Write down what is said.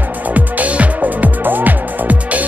(no speech)